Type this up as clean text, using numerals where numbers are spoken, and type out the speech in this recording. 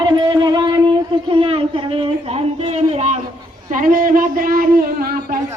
सर्वे भवानी सुखिनः सर्वे सन्ति निरामयाः सर्वे भद्राणि मा।